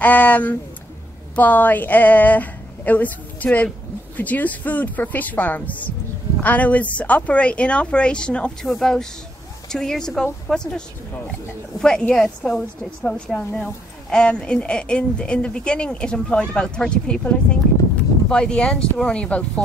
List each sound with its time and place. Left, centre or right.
0.0 s a woman's voice: centre
11.8 s speech: centre